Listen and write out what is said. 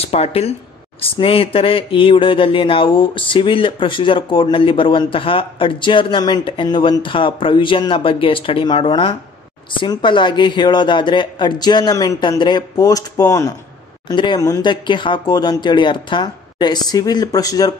ಪಾಟೀಲ್. ಸ್ನೇಹಿತರೆ, ಈ ವಿಡಿಯೋದಲ್ಲಿ ನಾವು ಸಿವಿಲ್ ಪ್ರೊಸೀಜರ್ ಕೋಡ್ನಲ್ಲಿ ಬರುವಂತಹ ಅಡ್ಜರ್ನ್ಮೆಂಟ್ ಎನ್ನುವಂತಹ ಪ್ರೊವಿಷನ್ನ ಬಗ್ಗೆ ಸ್ಟಡಿ ಮಾಡೋಣ. ಸಿಂಪಲ್ ಆಗಿ ಹೇಳೋದಾದರೆ, ಅಡ್ಜರ್ನ್ಮೆಂಟ್ ಅಂದರೆ ಪೋಸ್ಟ್ಪೋನ್, ಅಂದರೆ ಮುಂದಕ್ಕೆ ಹಾಕೋದು ಅಂತೇಳಿ ಅರ್ಥ. Civil procedure.